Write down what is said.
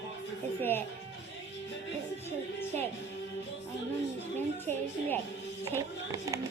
Sesi. Çek çek. Onun ismini çek. Çek.